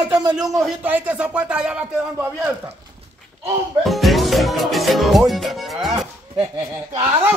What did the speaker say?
Échame un ojito ahí que esa puerta ya va quedando abierta. Hombre. Oye. Caramba.